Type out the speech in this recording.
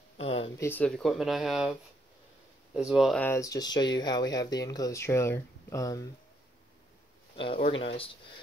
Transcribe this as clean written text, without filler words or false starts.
pieces of equipment I have, as well as just show you how we have the enclosed trailer organized.